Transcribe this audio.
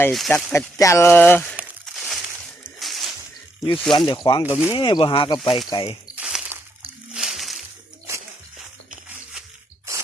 จักจั่น อยู่สวนเจ้าของก็มี บ่หาก็ไปไกล